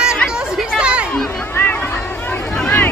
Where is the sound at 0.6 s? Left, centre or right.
Centre.